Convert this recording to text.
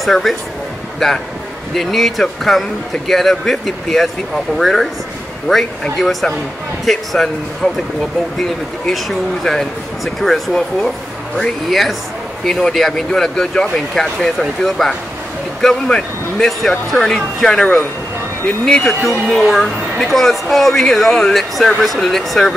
Service that they need to come together with the PSV operators, right, and give us some tips on how to go about dealing with the issues and secure and so forth, right? Yes, you know, they have been doing a good job in capturing some people, but the government, Mr. Attorney General, they need to do more, because all we hear is all lip service and lip service.